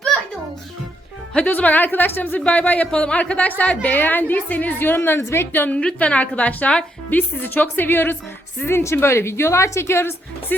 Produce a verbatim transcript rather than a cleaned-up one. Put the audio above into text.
Böyle olur. Hadi o zaman arkadaşlarımıza bir bay bay yapalım. Arkadaşlar, beğendiyseniz yorumlarınızı bekliyorum lütfen arkadaşlar. Biz sizi çok seviyoruz. Sizin için böyle videolar çekiyoruz. Siz